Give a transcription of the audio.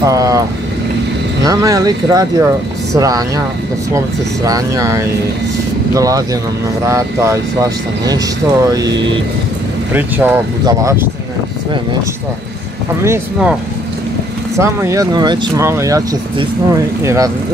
Nama je lik radio sranja, doslovce sranja, i dolazio nam na vrata i svašta nešto i pričao budalaštine i sve nešto. A mi smo samo jednu već malo jače stisnuli i